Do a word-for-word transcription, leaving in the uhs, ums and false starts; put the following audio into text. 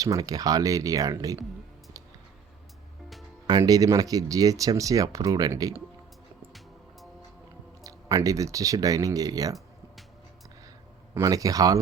మనకి hall area అండి. And ఇది మనకి జిహెచ్ఎంసి అప్రూవ్డ్ అండి. అండ్ ఇది వచ్చేసి డైనింగ్ ఏరియా. మనకి హాల్.